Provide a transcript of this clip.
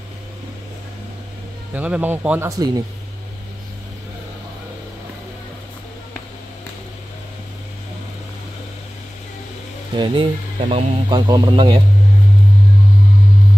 Yang memang pohon asli ini. Ya, ini memang bukan kolam renang ya.